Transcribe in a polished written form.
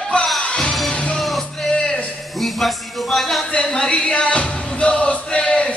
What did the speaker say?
Un, dos, tres, un pasito para adelante, María. Un, dos, tres.